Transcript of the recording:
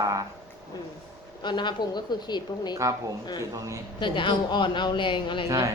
อุณหภูมิก็คือขีดพวกนี้ ครับผมขีดตรงนี้ แต่จะเอาอ่อนเอาแรงอะไรเงี้ย